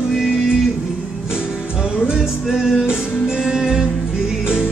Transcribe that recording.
Please arrest this man.